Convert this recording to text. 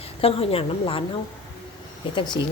เทิงเฮายากนำหลานเฮา เฮ็ดจั่งซี้